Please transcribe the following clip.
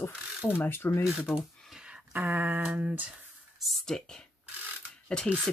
Almost removable and stick. Adhesive.